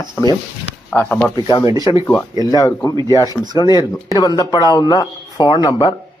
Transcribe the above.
സമയം സമർപ്പിക്കാൻ വേണ്ടി ശ്രമിക്കുക. എല്ലാവർക്കും വിജയാശംസകൾ നേരുന്നു. ഇതിന് ബന്ധപ്പെടാവുന്ന ഫോൺ നമ്പർ.